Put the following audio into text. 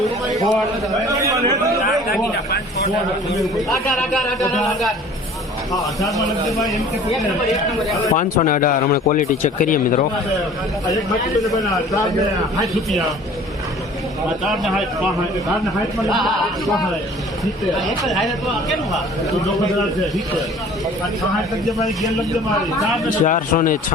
16. 18, 18, 18, 18. હા, 18માં લખજે ભાઈ, એમ કે. 518. હમણાં ક્વોલિટી ચેક કરીએ મિત્રો. આ એક બાકી છે ભાઈ, 460 રૂપિયા. આ 460, 65, 460માં લખજે, 65, 70. 70. આ 66 લખજે ભાઈ, ઘેર લખજે ભાઈ, ચાર. 400.